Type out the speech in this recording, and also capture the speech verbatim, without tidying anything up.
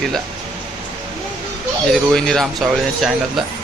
तिला, म्हणजे रोहिणी राम सावळे या चॅनलला.